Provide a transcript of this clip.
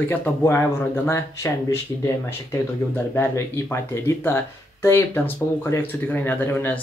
Tokia ta buvo Aivaro diena, šiandien biškį įdėjome šiek tiek daugiau darbelio į patį editą. Taip, ten spalvų korekcijų tikrai nedariau, nes